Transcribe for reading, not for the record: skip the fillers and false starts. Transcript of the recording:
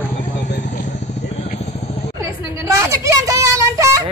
రాజకీయం చేయాలంటే.